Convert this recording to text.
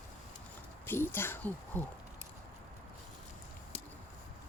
พี่จ้ะ โอ้โห